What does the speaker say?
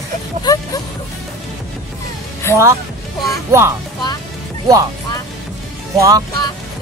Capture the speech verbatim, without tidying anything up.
滑。滑。哇。滑。哇。滑。滑。滑。